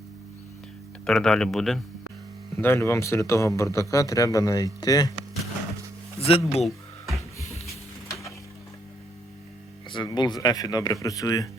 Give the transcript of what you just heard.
Тепер далі буде. Далі вам серед того бардака треба знайти Z-Bull. Z-Bull з EFI добре працює.